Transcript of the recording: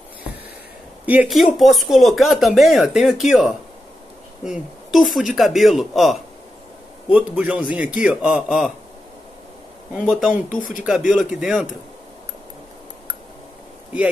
E aqui eu posso colocar também, ó, tenho aqui, ó, um tufo de cabelo, ó. Outro bujãozinho aqui, ó, ó. Vamos botar um tufo de cabelo aqui dentro. E